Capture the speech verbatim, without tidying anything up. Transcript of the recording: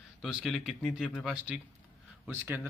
तो उसके लिए कितनी थी अपने पास स्टिक, उसके अंदर।